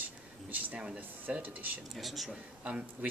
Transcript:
which is now in the third edition. Yes, that's right.